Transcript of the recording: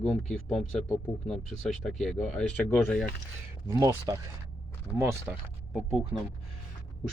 Gumki w pompce popuchną czy coś takiego, a jeszcze gorzej jak w mostach popuchną.